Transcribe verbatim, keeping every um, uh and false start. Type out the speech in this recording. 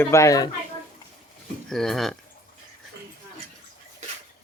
ไป นะฮะ